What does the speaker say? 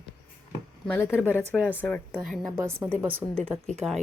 मला तर बऱ्याच वेळा असं वाटतं, ह्यांना बसमध्ये बसून देतात की काय.